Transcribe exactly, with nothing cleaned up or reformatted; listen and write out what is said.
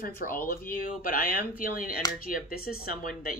For all of you, but I am feeling an energy of this is someone that